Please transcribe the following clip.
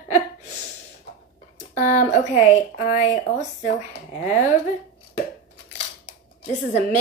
Okay, I also have, this is a